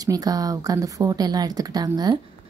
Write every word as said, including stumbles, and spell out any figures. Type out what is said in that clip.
லட்சுமிக்கா உட்காந்து ஃபோட்டோ எல்லாம் எடுத்துக்கிட்டாங்க.